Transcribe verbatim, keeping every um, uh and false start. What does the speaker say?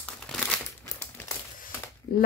Là,